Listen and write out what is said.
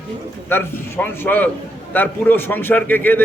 তার পুরো সংসারকে কে?